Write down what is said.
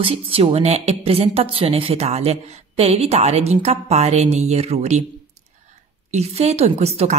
Posizione e presentazione fetale per evitare di incappare negli errori. Il feto in questo caso.